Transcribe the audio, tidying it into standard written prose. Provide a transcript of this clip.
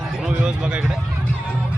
पूर्ण व्यवस्था बघा इकडे.